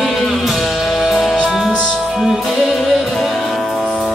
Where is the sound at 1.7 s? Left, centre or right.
Centre.